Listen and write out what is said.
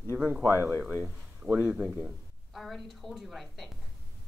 You've been quiet lately. What are you thinking? I already told you what I think.